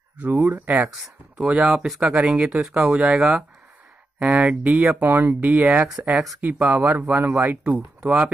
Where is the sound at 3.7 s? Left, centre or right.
Right.